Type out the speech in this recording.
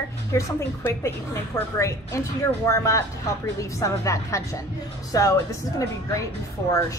Here's something quick that you can incorporate into your warm-up to help relieve some of that tension. So this is going to be great before